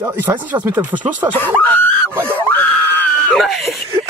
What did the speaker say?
Ich weiß nicht, was mit der Verschlussflasche. Oh mein Gott. Mike!